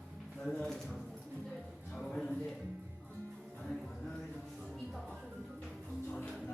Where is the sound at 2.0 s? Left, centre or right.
Centre.